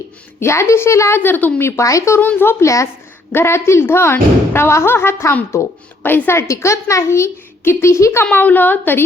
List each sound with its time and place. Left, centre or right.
0.3 s a child's voice: left
1.2 s a woman's voice: left
1.6 s a child's voice: left
2.2 s a child's voice: left
2.6 s a woman's voice: left
3.3 s a child's voice: left
8.3 s a woman's voice: left